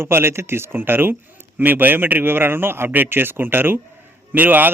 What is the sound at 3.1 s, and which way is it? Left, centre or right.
A man's voice, right.